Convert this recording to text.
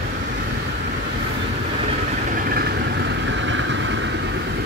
(no speech)